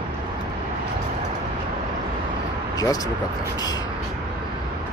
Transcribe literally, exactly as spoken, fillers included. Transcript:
Just look at that.